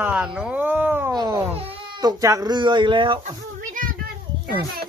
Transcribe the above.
โอ้ ตกจากเรืออีกแล้ว ไม่ได้ด้วย